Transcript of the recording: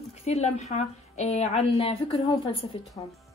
كثير لمحة عن فكرهم وفلسفتهم.